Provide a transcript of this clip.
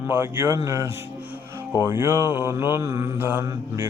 Gönül oyunundan bir.